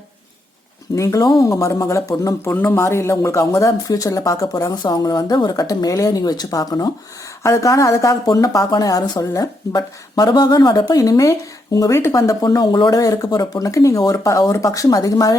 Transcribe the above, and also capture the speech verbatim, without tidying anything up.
நீங்களும் உங்கள் மருமகளை பொண்ணு பொண்ணு மாதிரி இல்லை, உங்களுக்கு அவங்க தான் ஃப்யூச்சரில் பார்க்க போகிறாங்க. ஸோ அவங்கள வந்து ஒரு கட்டம் மேலேயே நீங்கள் வச்சு பார்க்கணும். அதுக்கான அதுக்காக பொண்ணை பார்க்கணும் யாரும் சொல்லல. பட் மருமகன் வரப்போ இனிமே உங்கள் வீட்டுக்கு வந்த பொண்ணு, உங்களோடவே இருக்க போகிற பொண்ணுக்கு நீங்கள் ஒரு ப ஒரு பட்சம் அதிகமாகவே.